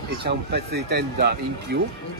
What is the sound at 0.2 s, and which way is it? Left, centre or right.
Speech, right.